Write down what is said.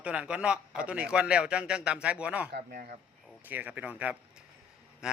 ตัวนั้นก่อนเนาะเอาตัวนี้ก่อนแล้วจังตามสายบัวเนาะ ครับแม่นครับ โอเคครับพี่น้องครับ